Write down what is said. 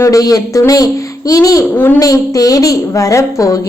உன்னுடைய துணை இனி உன்னை தேடி வரப்போகிறார்.